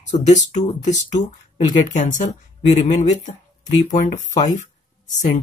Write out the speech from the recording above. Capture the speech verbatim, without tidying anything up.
So this two, this two will get cancelled. We remain with three point five centimeter.